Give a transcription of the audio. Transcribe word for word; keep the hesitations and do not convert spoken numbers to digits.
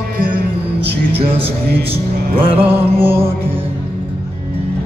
She just keeps right on walking.